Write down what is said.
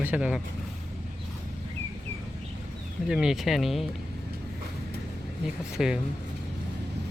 ไม่ใช่หรอกครับ มันจะมีแค่นี้ นี่ก็เสริม